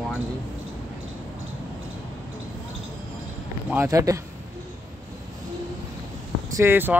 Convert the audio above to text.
भगवान जी माथा से।